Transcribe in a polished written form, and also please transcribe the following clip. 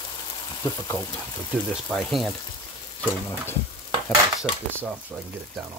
Difficult to do this by hand, so we're going to have to set this off so I can get it down.